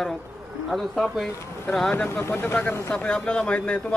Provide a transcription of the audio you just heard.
अजून साप आहे, तर हा नेमका कोणत्या प्रकारचा साप आहे आपल्याला माहीत नाही. तुम्हाला.